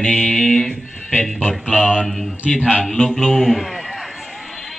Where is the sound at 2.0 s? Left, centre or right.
Centre.